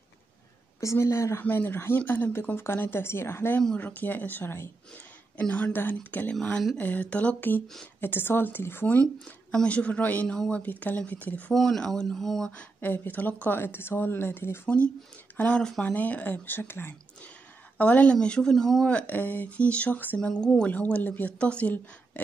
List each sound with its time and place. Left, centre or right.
0.7 s speech: left
1.4 s speech: left
9.0 s a woman's voice: centre
10.6 s speech: left
11.5 s speech: centre
12.8 s speech: left
13.6 s speech: left
15.3 s speech: centre; by 16.9 s left
17.7 s a woman's voice: left; by 18.9 s centre
18.9 s speech: left
20.2 s a woman's voice: centre
20.7 s a woman's voice: left